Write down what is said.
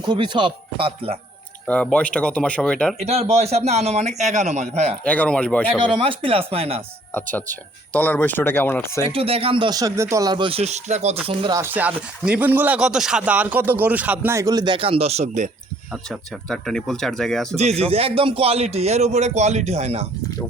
খুবই সফট পাতলা। বয়সটা কত মাস হবে এটার? এটার বয়স আপনার আনুমানিক 11 মাস ভাইয়া। 11 মাস বয়স হবে। 11 মাস প্লাস মাইনাস। আচ্ছা আচ্ছা, তলার বৈশিষ্ট্যটা কেমন আসছে? একটু দেখান দর্শকদের তলার বৈশিষ্ট্যটা কত সুন্দর আসছে, আর নিপুণগুলা কত সাদা, আর কত গরু সাদনা, এগুলি দেখান দর্শকদের। আচ্ছা আচ্ছা, চারটা নিপল চার জায়গায় আছে। জি জি জি, একদম কোয়ালিটি, এর উপরে কোয়ালিটি হয় না। এবং